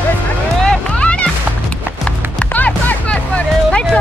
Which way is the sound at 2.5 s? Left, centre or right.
Left.